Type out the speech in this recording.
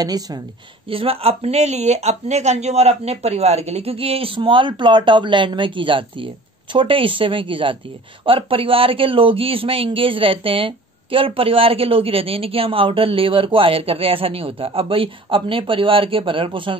Chinese family, जिसमें अपने लिए, अपने कंज्यूमर, अपने परिवार के लिए, क्योंकि ये small plot of land में की जाती है, छोटे हिस्से में की जाती है और परिवार के लोग ही इसमें इंगेज रहते हैं, केवल परिवार के लोग ही रहते हैं, यानी कि हम आउटर लेबर को हायर कर रहे हैं ऐसा नहीं होता। अब भाई अपने परिवार के भरण पोषण।